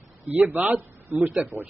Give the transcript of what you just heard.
ये बात मुझ तक पहुंची।